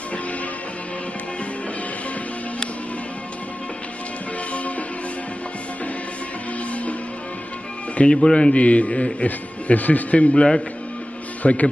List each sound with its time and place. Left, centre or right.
6.7 s music: left
8.0 s a man's voice: left
11.4 s a man's voice: left